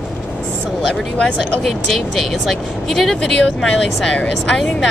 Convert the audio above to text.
Celebrity-wise, like, okay, Dave Days, like, he did a video with Miley Cyrus. I think that